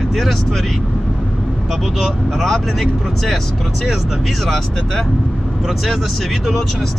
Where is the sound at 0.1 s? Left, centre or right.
Centre.